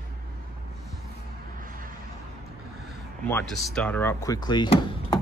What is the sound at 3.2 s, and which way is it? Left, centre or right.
Speech, centre.